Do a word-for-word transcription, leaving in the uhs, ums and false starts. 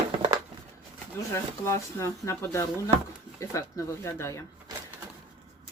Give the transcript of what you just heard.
Дуже класно на подарунок, ефектно виглядає.